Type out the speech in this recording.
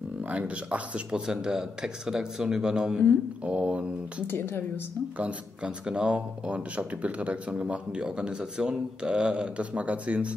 Eigentlich 80% der Textredaktion übernommen und die Interviews, ne? Ganz, ganz genau. Und ich habe die Bildredaktion gemacht und die Organisation des Magazins.